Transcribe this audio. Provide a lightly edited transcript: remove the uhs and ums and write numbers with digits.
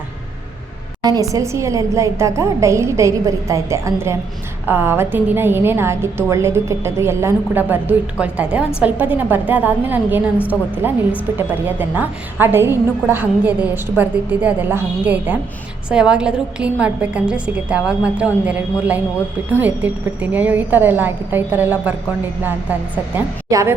ನಾನು SSLCಯಲ್ಲೆಲ್ಲ ಇದ್ದಾಗ daily dairy ಬರಿತಾ ಇದ್ದೆ. ಅಂದರೆ ಅವತ್ತಿನ ದಿನ ಏನೇನು ಆಗಿತ್ತು, ಒಳ್ಳೆಯದು ಕೆಟ್ಟದ್ದು ಎಲ್ಲನೂ ಕೂಡ ಬರೆದು ಇಟ್ಕೊಳ್ತಾ ಇದ್ದೆ. ಒಂದು ಸ್ವಲ್ಪ ದಿನ ಬರೆದೆ, ಅದಾದಮೇಲೆ ನನಗೇನು ಅನ್ನಿಸ್ತೋ ಗೊತ್ತಿಲ್ಲ, ನಿಲ್ಲಿಸ್ಬಿಟ್ಟೆ ಬರೆಯೋದನ್ನು. ಆ ಡೈರಿ ಇನ್ನೂ ಕೂಡ ಹಾಗೆ ಇದೆ, ಎಷ್ಟು ಬರೆದಿಟ್ಟಿದ್ದೆ ಅದೆಲ್ಲ ಹಾಗೆ ಇದೆ. ಸೊ ಯಾವಾಗಲಾದರೂ ಕ್ಲೀನ್ ಮಾಡಬೇಕಂದ್ರೆ ಸಿಗುತ್ತೆ, ಆವಾಗ ಮಾತ್ರ ಒಂದು ಎರಡು ಮೂರು ಲೈನ್ ಓದ್ಬಿಟ್ಟು ಎತ್ತಿಟ್ಬಿಡ್ತೀನಿ. ಅಯ್ಯೋ, ಈ ಥರ ಎಲ್ಲ ಆಗಿತ್ತಾ, ಈ ಥರ ಎಲ್ಲ ಬರ್ಕೊಂಡಿದ್ನಾ ಅಂತ ಅನಿಸುತ್ತೆ. ಯಾವ್ಯಾವ.